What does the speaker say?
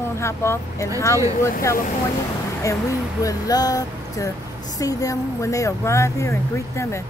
Hop off in Hollywood, California, and we would love to see them when they arrive here and greet them and